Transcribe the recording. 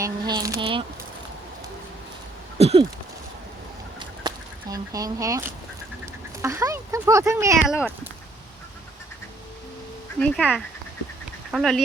งแฮงแฮง แฮงแฮงแฮง อ้ายทั้งพ่อทั้งแม่โลด นี่ค่ะ เขาเราเ